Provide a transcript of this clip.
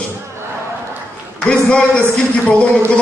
Ви знаєте, скільки Павло Миколайович.